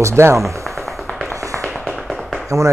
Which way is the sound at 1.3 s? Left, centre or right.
Right.